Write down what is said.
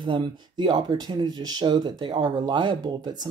Them the opportunity to show that they are reliable, but